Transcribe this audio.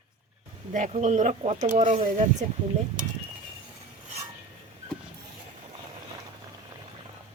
দেখো বন্ধুরা কত বড় হয়ে যাচ্ছে ফুলে।